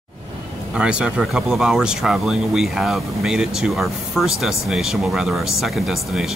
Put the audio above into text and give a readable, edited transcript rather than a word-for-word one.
All right, so after a couple of hours traveling, we have made it to our first destination, well, rather our second destination.